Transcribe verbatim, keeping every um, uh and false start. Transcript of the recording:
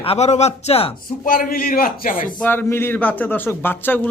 আবারও বাচ্চা, সুপার মিলির বাচ্চা ভাই। সুপার মিলির বাচ্চা। দর্শক, বাচ্চাগুলো।